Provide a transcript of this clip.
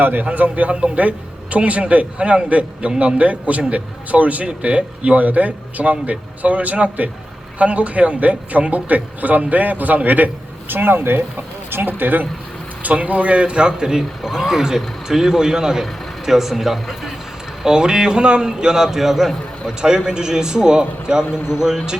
한성대, 한동대, 총신대, 한양대, 영남대, 고신대, 서울시립대, 이화여대, 중앙대, 서울신학대, 한국해양대, 경북대, 부산대, 부산외대, 충남대, 충북대 등 전국의 대학들이 함께 이제 들고 일어나게 되었습니다. 우리 호남연합대학은 자유민주주의 수호와 대한민국을